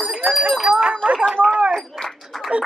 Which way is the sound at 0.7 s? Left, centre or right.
Right.